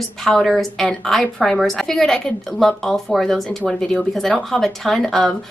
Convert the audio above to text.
Powders, and eye primers. I figured I could lump all four of those into one video because I don't have a ton of